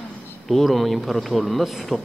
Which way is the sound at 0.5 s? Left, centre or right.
Centre.